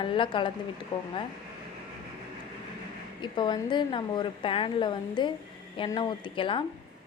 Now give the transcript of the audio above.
நல்லா கலந்து விட்டுக்கோங்க. இப்போ வந்து நம்ம ஒரு பேனில் வந்து எண்ணெய் ஊற்றிக்கலாம்.